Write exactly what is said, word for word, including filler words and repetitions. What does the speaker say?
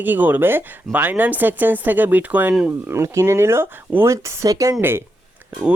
কী করবে? Binance exchange থেকে bitcoin কিনে নিল উইথ সেকেন্ডে।